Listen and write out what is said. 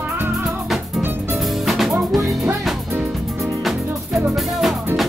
Well, we can just get it together.